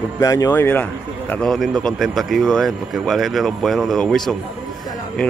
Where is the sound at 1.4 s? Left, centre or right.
Centre.